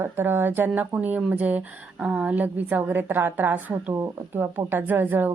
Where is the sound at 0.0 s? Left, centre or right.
Right.